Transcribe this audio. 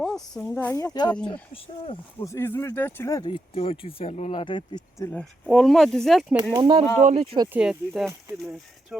Olsun daha yeter. Yapacak bir şey yok. Bu İzmir'dekiler itti o güzel, onlar hep ittiler. Olma düzeltmedim. Onları Mavi dolu kötü etti. Bittiler. Çok.